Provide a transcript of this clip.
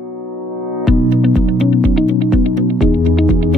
(no speech)